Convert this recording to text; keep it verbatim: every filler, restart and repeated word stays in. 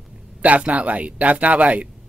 That's not right. That's not right.